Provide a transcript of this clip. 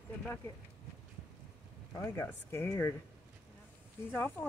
The bucket. Probably got scared. Yeah. He's awful.